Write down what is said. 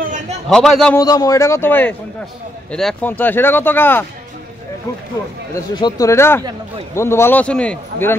হ ভাই, যামু যামু। এটা কত ভাই? এটা 150। এটা কত কা? এটা 70। এটা বন্ধু ভালো আছো নি?